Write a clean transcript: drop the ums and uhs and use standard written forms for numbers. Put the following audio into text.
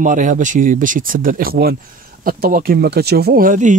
ماريها باش يتسد الاخوان الطوا كما كتشوفوا. هذه.